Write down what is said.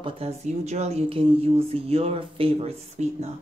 But as usual, you can use your favorite sweetener.